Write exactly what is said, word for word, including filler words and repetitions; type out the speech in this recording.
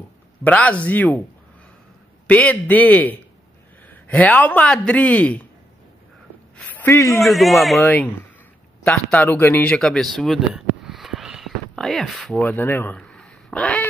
Brasil, P D, Real Madrid, filho de uma mãe, Tartaruga Ninja cabeçuda. Aí é foda, né, mano? Mas